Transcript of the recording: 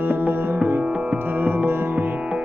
Vitthal.